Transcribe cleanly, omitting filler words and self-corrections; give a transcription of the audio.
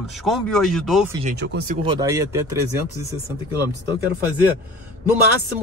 Com o BYD Dolphin, gente, eu consigo rodar aí até 360 km. Então eu quero fazer no máximo